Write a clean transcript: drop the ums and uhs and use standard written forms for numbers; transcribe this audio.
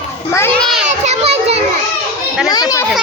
મને સફરજન. તને સફરજન.